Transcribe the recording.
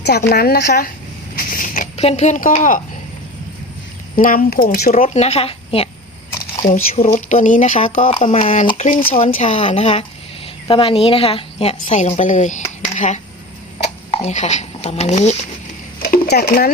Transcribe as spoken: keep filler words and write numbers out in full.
จากนั้นนะคะ เพื่อนๆก็ นำผงชูรสนะคะ เนี่ย ผงชูรสตัวนี้นะคะ ก็ประมาณครึ่งช้อนชานะคะ ประมาณนี้นะคะ เนี่ยใส่ลงไปเลยนะคะ เนี่ยค่ะ ประมาณนี้ จากนั้น